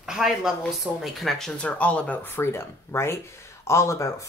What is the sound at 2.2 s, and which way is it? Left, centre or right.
Speech, left.